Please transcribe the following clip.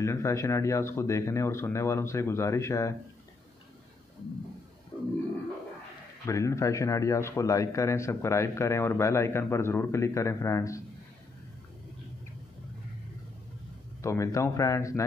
Brilliant fashion ideas को देखने और सुनने वालों से गुजारिश है, brilliant fashion ideas को लाइक करें, सब्सक्राइब करें और बेल आइकन पर ज़रूर क्लिक करें फ्रेंड्स। तो मिलता हूँ फ्रेंड्स।